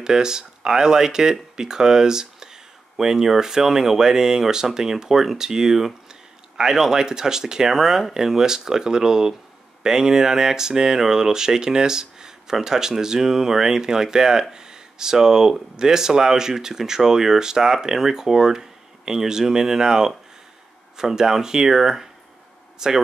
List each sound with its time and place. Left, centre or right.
0.0 s speech: centre